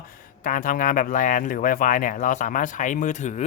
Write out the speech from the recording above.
การทำงานแบบ LAN หรือ Wi-Fi เนี่ยเราสามารถใช้มือถือ